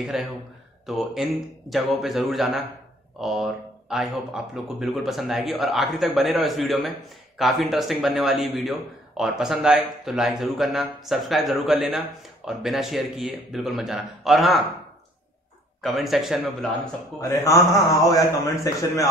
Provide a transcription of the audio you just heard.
देख रहे हो तो इन जगहों पे ज़रूर जाना और I hope आप लोग को बिल्कुल पसंद आएगी। और आखिरी तक बने रहो इस वीडियो में, काफ़ी इंटरेस्टिंग बनने वाली है वीडियो। और पसंद आए तो लाइक ज़रूर करना, सब्सक्राइब ज़रूर कर लेना और बिना शेयर किए बिल्कुल मत जाना। और हाँ, कमेंट सेक्शन में बुला लूँ सबको। अरे हाँ हाँ आओ यार, कमेंट सेक्शन में।